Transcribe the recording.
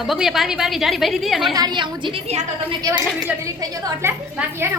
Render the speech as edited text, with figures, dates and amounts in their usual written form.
બગુએ પારવી પારવી જારી ભરી હતી અને ખોટાડીએ હું જીતી હતી. આ તો તમને કહેવાય, વિડીયો ડિલીટ થઈ ગયો હતો એટલે. બાકી હે ને.